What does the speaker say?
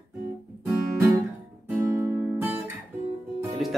Ele está.